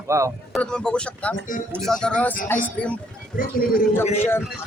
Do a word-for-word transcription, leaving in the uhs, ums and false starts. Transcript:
Wow. तुम्ही बघू शकता, उसाचा रस, ice cream junction.